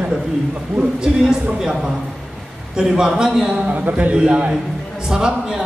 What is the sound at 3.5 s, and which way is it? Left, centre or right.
Speech, right.